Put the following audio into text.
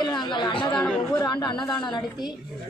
நாங்கள் அன்னதானம் ஒவ்வொரு ஆண்டு அன்னதானம் நடத்தி.